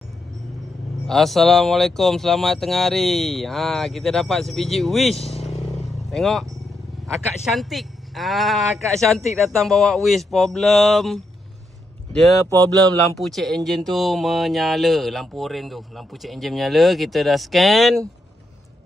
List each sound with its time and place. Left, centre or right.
1.0 s speech: centre
5.1 s speech: left
6.0 s speech: centre
7.5 s speech: centre